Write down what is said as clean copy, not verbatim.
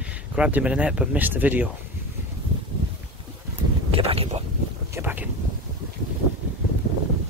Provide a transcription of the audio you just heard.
Grabbed him in a net but missed the video. Get back in, boy. Get back in.